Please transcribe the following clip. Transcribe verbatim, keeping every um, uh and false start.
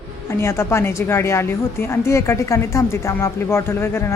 आणि आता पाण्याची गाडी आली होती आणि ती एका ठिकाणी थांबते, त्यामुळे आपली बॉटल वगैरे ना.